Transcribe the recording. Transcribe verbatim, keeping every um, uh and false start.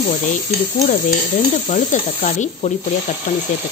போதே இது கூடவே ரெண்டு பழுத்த தக்காளி பொடி பொடியாக கட் பண்ணி சேர்த்து.